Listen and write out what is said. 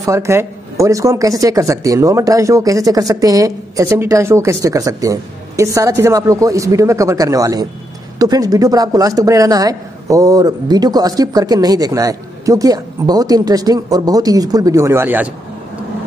फ़र्क है और इसको हम कैसे चेक कर सकते हैं, नॉर्मल ट्रांजिस्टर को कैसे चेक कर सकते हैं, SMD transistor को कैसे चेक कर सकते हैं, इस सारा चीज़ हम आप लोग को इस वीडियो में कवर करने वाले हैं। तो फ्रेंड्स, वीडियो पर आपको लास्ट तक बने रहना है और वीडियो को स्किप करके नहीं देखना है, क्योंकि बहुत ही इंटरेस्टिंग और बहुत ही यूजफुल वीडियो होने वाली है आज।